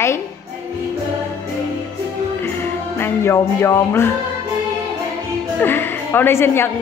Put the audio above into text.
Đang dồn dồn luôn. Hôm nay sinh nhật.